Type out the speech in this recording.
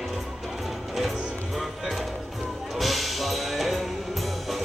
It's perfect for flying.